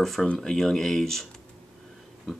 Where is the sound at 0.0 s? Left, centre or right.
Centre.